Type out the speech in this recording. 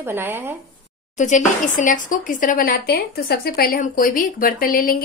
बनाया है। तो चलिए इस स्नैक्स को किस तरह बनाते हैं। तो सबसे पहले हम कोई भी एक बर्तन ले लेंगे।